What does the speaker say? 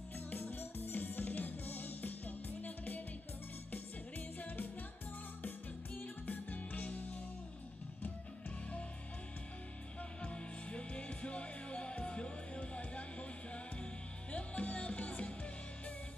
ช่วงนี้โชว์เอวหน่อยโชว์เอวหน่อยด้านบนจ้า เธอมาแล้วก็ฉัน